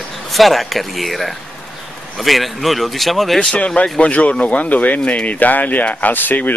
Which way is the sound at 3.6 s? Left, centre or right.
Left.